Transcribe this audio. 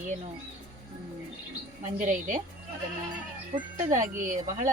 ಏನು ಮಂದಿರ ಇದೆ, ಅದನ್ನು ಪುಟ್ಟದಾಗಿ ಬಹಳ.